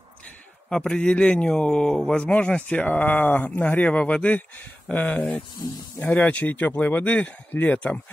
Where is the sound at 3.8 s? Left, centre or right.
Left.